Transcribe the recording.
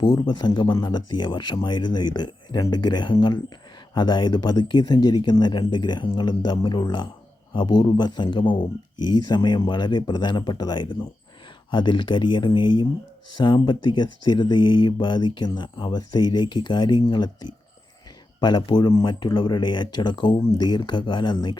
സംഗമം നടത്തിയ വർഷമായിരുന്നു ഇത്. രണ്ട് ഗ്രഹങ്ങൾ, അതായത് പതുക്കെ സഞ്ചരിക്കുന്ന രണ്ട് ഗ്രഹങ്ങളും തമ്മിലുള്ള അപൂർവ സംഗമവും ഈ സമയം വളരെ പ്രധാനപ്പെട്ടതായിരുന്നു. അതിൽ കരിയറിനെയും സാമ്പത്തിക സ്ഥിരതയെയും ബാധിക്കുന്ന അവസ്ഥയിലേക്ക് കാര്യങ്ങളെത്തി. പലപ്പോഴും മറ്റുള്ളവരുടെ അച്ചടക്കവും ദീർഘകാല.